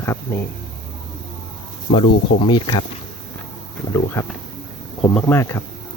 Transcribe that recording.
ครับนี่ มาดูคมมีดครับ มาดูครับ คมมากๆครับ